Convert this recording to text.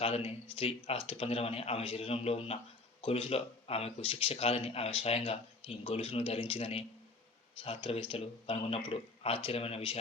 కాదని, స్త్రీ అస్థిపంజరమని, ఆమె శరీరంలో ఉన్న గొలుసులు ఆమెకు శిక్ష కాదని, ఆమె స్వయంగా ఈ గొలుసును ధరించిందని శాస్త్రవేత్తలు కనుగొన్నప్పుడు ఆశ్చర్యమైన విషయాలు.